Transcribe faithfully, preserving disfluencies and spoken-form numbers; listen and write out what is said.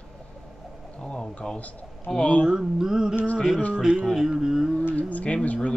Hello, ghost. Hello. This game is pretty cool. This game is really